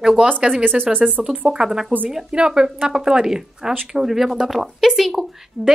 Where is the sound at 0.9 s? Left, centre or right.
Right.